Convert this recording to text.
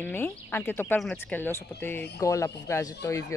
Αν και το παίρνουν έτσι κι αλλιώς από την κόλλα που βγάζει το ίδιο.